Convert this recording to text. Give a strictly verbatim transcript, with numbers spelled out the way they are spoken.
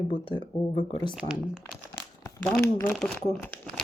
Бути у використанні. В даному випадку.